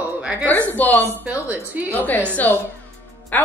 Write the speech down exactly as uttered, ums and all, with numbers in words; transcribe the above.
I guess First of all, spill the tea. Okay, so I